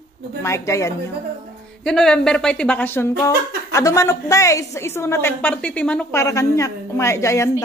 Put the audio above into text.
Mike Jayan nyo. Ken November pa iti bakasyon ko. Adu manok da eh. Isuna ti agparti ti manok para kaniak. Umay jayan da.